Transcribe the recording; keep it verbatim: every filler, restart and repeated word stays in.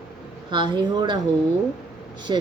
ہاہے ہوڑا ہو۔